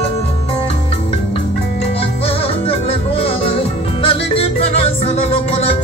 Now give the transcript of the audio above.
Diable noir, nalingi mpe nazala lokola.